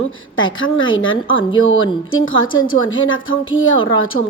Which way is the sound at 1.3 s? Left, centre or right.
Centre.